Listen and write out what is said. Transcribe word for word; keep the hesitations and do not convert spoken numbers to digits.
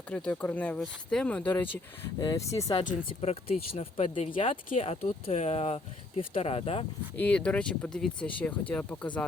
Закритою кореневою системою. До речі, е, всі саджанці практично в П дев'ять, а тут е, півтора. Да? І, до речі, подивіться, що я хотіла показати.